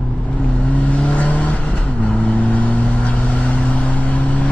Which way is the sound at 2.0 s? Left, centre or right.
Left.